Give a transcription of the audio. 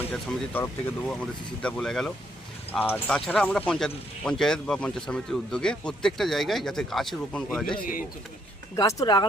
পঞ্চায়েত সমিতির তরফ থেকে দেবো, আমাদের শিশিরদা বলে গেল। আর তাছাড়া আমরা পঞ্চায়েত বা পঞ্চায়েত সমিতির উদ্যোগে প্রত্যেকটা জায়গায় যাতে গাছ রোপণ করা যায় সে গাছ তো।